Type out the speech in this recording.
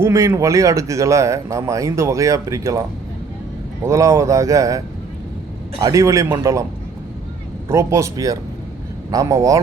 பூமியின் வளி அடுக்குகளை நாம் 5 வகையாக பிரிக்கலாம். முதலாவதாக அடிவளி மண்டலம், ட்ரோபோஸ்பியர். நாம் வாழும்.